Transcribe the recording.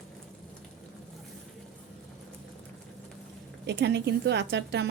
এখানে কিন্তু আচারটা।